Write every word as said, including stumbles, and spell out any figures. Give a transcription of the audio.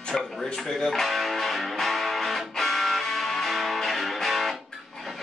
Try the bridge pickup.